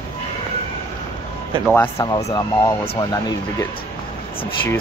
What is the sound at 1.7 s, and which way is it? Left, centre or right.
Speech, centre.